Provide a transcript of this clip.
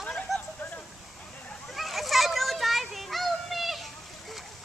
I said no diving. Help me.